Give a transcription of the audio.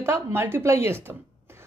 Multiply చేస్తాం.